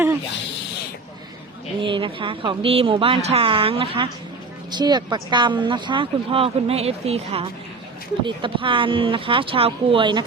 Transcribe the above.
นี่นะคะ ของดีหมู่บ้านช้างนะคะ เชือกประกำนะคะ คุณพ่อคุณแม่ FC ค่ะ ผลิตภัณฑ์นะคะ ชาวกวยนะคะ